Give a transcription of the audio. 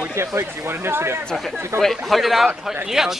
We can't fight because you want initiative. It's okay. Wait, hug it out. You got.